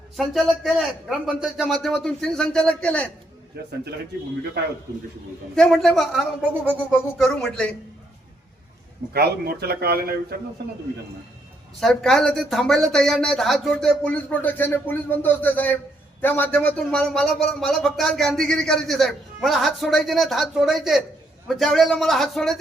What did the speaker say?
संचालक केले आहेत, ग्रामपंचायतच्या माध्यमातून तीन संचालक केले आहेत. त्या संचालकांची भूमिका काय होती तुमच्याशी बोलताना? ते म्हटले, बघू बघू बघू करू म्हटले. मग काल मोर्चाला का आले नाही विचारलं असेल ना तुम्ही त्यांना? साहेब, काय झालं, ते थांबायला तयार नाहीत. हात जोडते, पोलीस प्रोटेक्शन आहे, पोलीस बंदोबस्त आहे साहेब. त्या माध्यमातून मला मला मला फक्त आज गांधीगिरी करायची साहेब. मला हात सोडायचे नाहीत, हात जोडायचे आहेत. मग ज्या वेळेला मला हात सोडायचे.